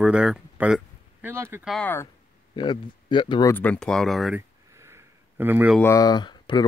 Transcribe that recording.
Over there by the. Here, look, a car. Yeah, the road's been plowed already. And then we'll put it.